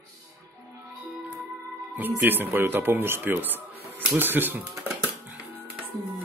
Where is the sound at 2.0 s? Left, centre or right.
Right.